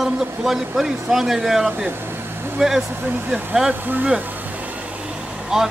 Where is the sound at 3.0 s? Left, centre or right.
Right.